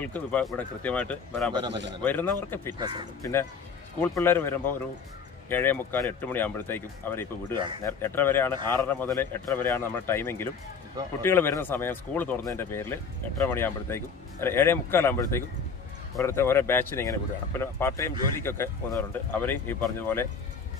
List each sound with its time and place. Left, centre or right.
0.0 s speech: centre
1.7 s a man's voice: right
2.0 s speech: centre
2.8 s speech: centre
3.2 s speech: centre